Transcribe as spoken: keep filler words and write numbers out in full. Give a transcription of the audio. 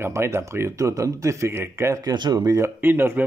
Campanita para que YouTube te notifique cada vez que subo un vídeo y nos vemos.